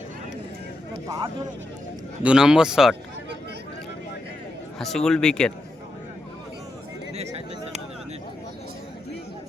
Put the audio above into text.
2 number shot, Hasibul wicket.